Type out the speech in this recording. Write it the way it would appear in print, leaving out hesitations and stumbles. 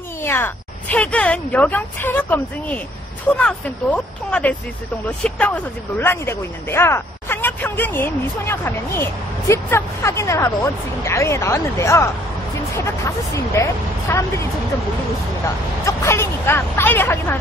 이에요. 최근 여경 체력 검증이 초등학생도 통과될 수 있을 정도로 쉽다고 해서 지금 논란이 되고 있는데요. 학력 평균인 미소녀 가면이 직접 확인을 하러 지금 야외에 나왔는데요. 지금 새벽 5시인데 사람들이 점점 몰리고 있습니다. 쪽팔리니까 빨리 확인하러.